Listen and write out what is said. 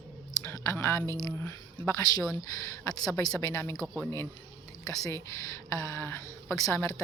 Ang aming bakasyon at sabay-sabay namin kukunin. Kasi pag summer.